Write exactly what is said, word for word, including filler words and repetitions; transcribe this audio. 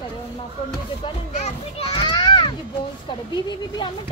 ڪري ان مان پوءِ ان جيڪو آهي نه ان جي بونس ڪڍي. بي بي بي بي.